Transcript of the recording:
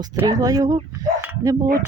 Постригла його, не було.